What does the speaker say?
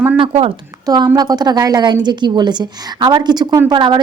না কর। তো আমরা কথাটা গায়ে লাগাইনি যে কী বলেছে। আবার কিছুক্ষণ পর আবার।